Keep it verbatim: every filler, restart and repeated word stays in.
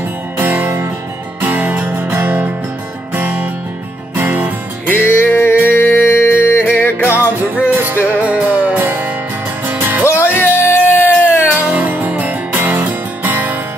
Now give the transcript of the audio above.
Here comes the rooster. Oh yeah!